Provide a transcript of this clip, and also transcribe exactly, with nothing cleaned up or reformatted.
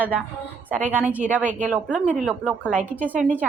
కదా. సరే కానీ జీరా వేగే లోపల మీరు ఈ లోపల ఒక లైక్ ఇచ్చేసేయండి.